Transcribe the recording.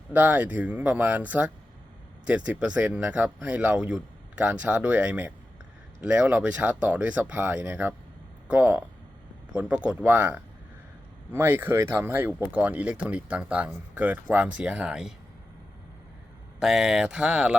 ได้ถึงประมาณสัก 70%นะครับ ให้เราหยุดการชาร์จด้วย iMac แล้วเราไปชาร์จต่อด้วย supply นะครับ ก็ ผลปรากฏว่า ไม่เคยทำให้อุปกรณ์อิเล็กทรอนิกส์ต่างๆ เกิดความเสียหาย แต่ถ้าเรา